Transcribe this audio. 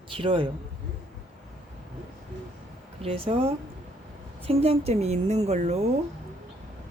길어요. 그래서 생장점이 있는 걸로.